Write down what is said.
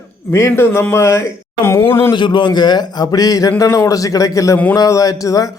மீண்டும் நம்ம மூணுன்னு சொல்லுவாங்க, அப்படி ரெண்டெண்ணம் உடச்சி கிடைக்கல, மூணாவது ஆயிட்டு தான்.